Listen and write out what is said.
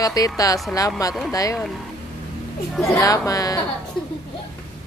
Tita, salamat. Oh, dayon. Salamat.